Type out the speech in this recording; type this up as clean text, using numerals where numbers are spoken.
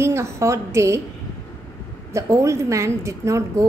Being a hot day, the old man did not go